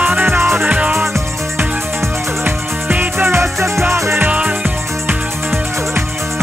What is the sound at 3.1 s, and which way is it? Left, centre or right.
Music, right.